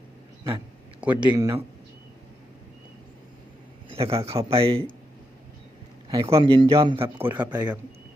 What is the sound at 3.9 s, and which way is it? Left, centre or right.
Speech, right.